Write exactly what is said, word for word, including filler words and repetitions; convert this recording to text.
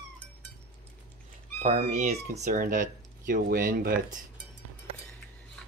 Part of me is concerned that you'll win, but.